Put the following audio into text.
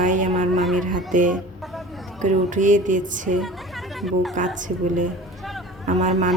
আমার মামির হাতে করে উঠিয়ে দিচ্ছে, বউ কাঁদছে বলে। আমার মামি।